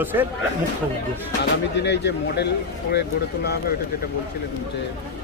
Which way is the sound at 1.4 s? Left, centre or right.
Left.